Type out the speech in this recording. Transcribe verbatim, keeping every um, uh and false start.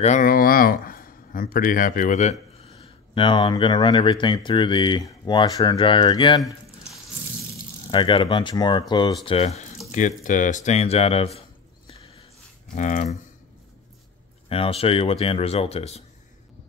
I got it all out. I'm pretty happy with it. Now I'm gonna run everything through the washer and dryer again. I got a bunch more clothes to get the stains out of. Um, and I'll show you what the end result is.